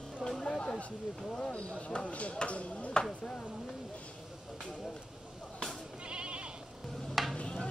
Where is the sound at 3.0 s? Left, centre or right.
Left.